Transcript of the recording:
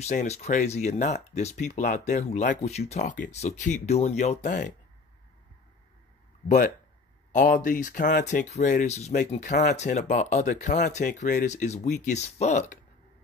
Saying is crazy or not, there's people out there who like what you talking. So keep doing your thing. But all these content creators who's making content about other content creators is weak as fuck.